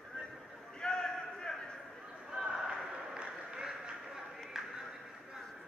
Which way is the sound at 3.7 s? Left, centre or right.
Centre.